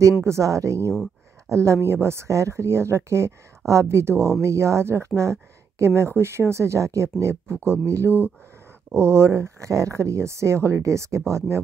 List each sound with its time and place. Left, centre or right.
0.2 s speech: right